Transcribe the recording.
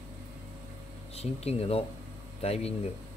シンキングのダイビング。